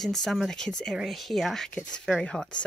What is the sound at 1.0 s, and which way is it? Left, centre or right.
Speech, centre.